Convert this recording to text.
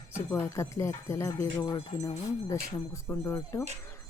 ಸ್ವಲ್ಪ ಕತ್ತಲೆ ಆಗ್ತಾಯಿಲ್ಲ, ಬೇಗ ಹೊರಟ್ವಿ ನಾವು. ದರ್ಶನ ಮುಗಿಸ್ಕೊಂಡು ಹೊರಟು.